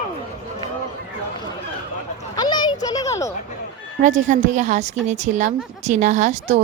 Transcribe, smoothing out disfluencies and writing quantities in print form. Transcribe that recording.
আল্লাহ, এই চলে গেল। আমরা যেখান থেকে হাঁস কিনেছিলাম, চীনা হাঁস, তো।